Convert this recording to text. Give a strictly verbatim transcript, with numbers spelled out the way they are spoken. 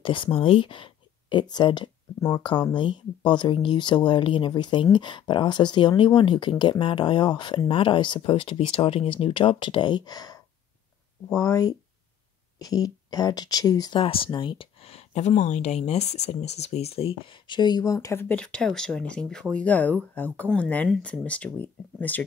This, Molly, it said more calmly, bothering you so early and everything, but Arthur's the only one who can get Mad-Eye off, and Mad-Eye's supposed to be starting his new job today. Why he had to choose last night. Never mind, Amos, said Missus Weasley. Sure you won't have a bit of toast or anything before you go? Oh, go on then, said Mister We- Mister